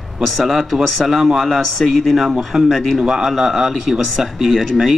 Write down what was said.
Wassalatu wassalamu ala sayyidina Muhammedin wa ala alihi wa sahbihi ajma'in.